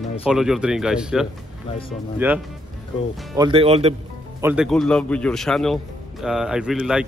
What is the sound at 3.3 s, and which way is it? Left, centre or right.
Speech, centre.